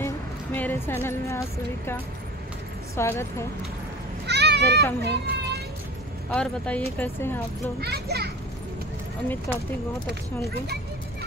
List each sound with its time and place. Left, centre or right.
0.6 s music: centre
3.0 s speech: centre
4.3 s children playing: right
5.0 s speech: right
6.3 s speech: centre
7.8 s a child's voice: right
9.5 s speech: centre